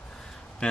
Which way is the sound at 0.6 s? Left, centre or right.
Left.